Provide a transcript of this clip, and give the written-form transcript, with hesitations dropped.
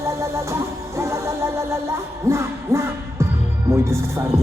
Mój dysk twardy.